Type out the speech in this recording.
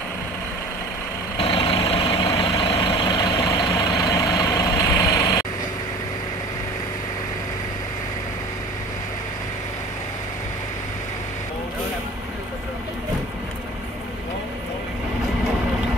(no speech)